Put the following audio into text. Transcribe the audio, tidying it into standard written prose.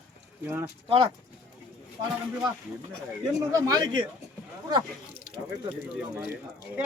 வாடா வாடா தம்பி வா. 800 ரூபா மாலைக்கு.